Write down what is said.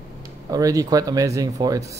Already quite amazing for its